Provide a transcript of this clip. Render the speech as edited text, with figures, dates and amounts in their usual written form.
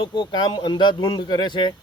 લોકો કામ અંધાધૂંધ કરે છે.